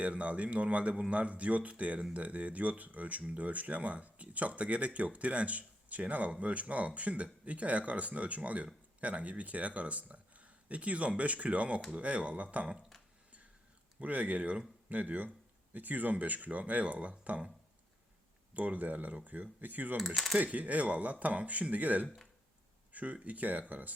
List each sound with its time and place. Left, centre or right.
0.0 s speech: right
14.0 s speech: right
14.8 s speech: right
18.5 s speech: right
20.1 s speech: centre
20.4 s speech: right
22.9 s a sound: right
23.2 s speech: right